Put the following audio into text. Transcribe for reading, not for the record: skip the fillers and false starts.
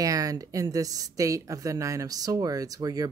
And in this state of the Nine of Swords, where you're